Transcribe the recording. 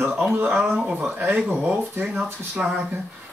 Haar andere arm over haar eigen hoofd heen had geslagen.